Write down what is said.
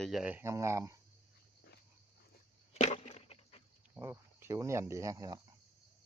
ใหญ่ๆงามๆ โอ้ผิวเนียนดีแฮะพี่น้อง